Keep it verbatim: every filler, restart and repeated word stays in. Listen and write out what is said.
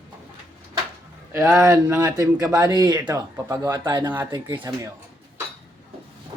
Ayan, mga team kabady. Ito, papagawa tayo ng ating kisame. Oh.